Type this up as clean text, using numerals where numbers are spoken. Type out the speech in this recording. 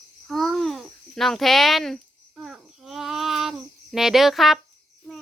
ห้อง น้องแทน น้องแทน แน่เด้อครับ แม